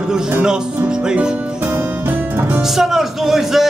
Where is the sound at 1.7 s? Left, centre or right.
Right.